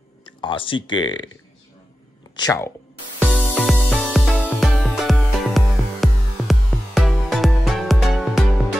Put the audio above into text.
Así que, chao.